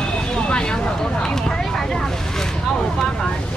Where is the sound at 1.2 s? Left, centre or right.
Centre.